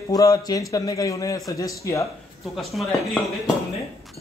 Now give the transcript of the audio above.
पूरा चेंज करने का ही उन्हें सजेस्ट किया, तो कस्टमर एग्री हो गए, तो हमने।